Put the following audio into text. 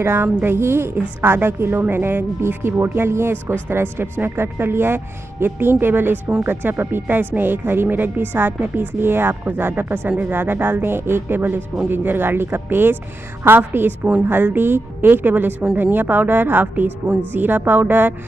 ग्राम दही, इस आधा किलो मैंने बीफ की बोटियाँ ली हैं, इसको इस तरह स्ट्रिप्स में कट कर लिया है। ये 3 टेबल स्पून कच्चा पपीता, इसमें एक हरी मिर्च भी साथ में पीस ली है, आपको ज़्यादा पसंद है ज़्यादा डाल दें। 1 table spoon ginger garlic का paste, half teaspoon हल्दी, 1 टेबल स्पून धनिया powder, half teaspoon ज़ीरा पाउडर।